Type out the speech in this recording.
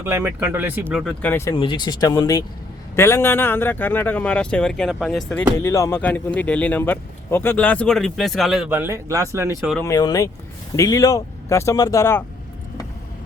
Climate control AC, Bluetooth connection, music system ఉంది. తెలంగాణ, ఆంధ్ర, కర్ణాటక, మహారాష్ట్ర ఎవరికైనా పనిచేస్తుంది. ఢిల్లీలో అమ్మకానికి ఉంది. ఢిల్లీ నెంబర్. ఒక గ్లాస్ కూడా రిప్లేస్ కాలేదు బండ్లే. గ్లాసులన్నీ షోరూమ్ ఉన్నాయి. ఢిల్లీలో కస్టమర్ ధర.